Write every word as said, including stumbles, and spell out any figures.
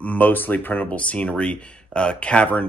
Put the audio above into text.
mostly printable scenery, uh, cavern.